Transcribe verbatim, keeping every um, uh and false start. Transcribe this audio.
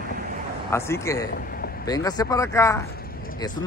Así que véngase para acá. Es una